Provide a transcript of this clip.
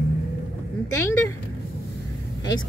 Entende? É isso.